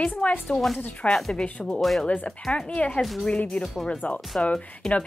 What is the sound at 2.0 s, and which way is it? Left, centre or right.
Speech, left.